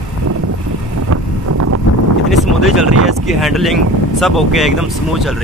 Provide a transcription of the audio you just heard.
कितनी स्मूथली चल रही है इसकी हैंडलिंग, सब ओके है, एकदम स्मूथ चल रही है।